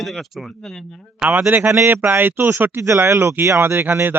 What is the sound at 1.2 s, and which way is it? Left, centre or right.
Speech, right.